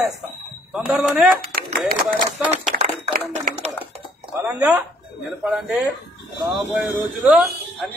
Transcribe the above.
తొందరలోనే ఏరి పారేస్తాం. మీరు బలంగా నిలబడండి, బలంగా నిలబడండి. రాబోయే రోజులు అన్ని.